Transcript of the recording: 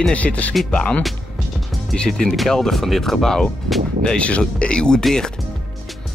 Binnen zit de schietbaan. Die zit in de kelder van dit gebouw. Deze is al eeuwen dicht.